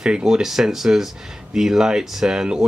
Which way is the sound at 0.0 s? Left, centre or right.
Centre.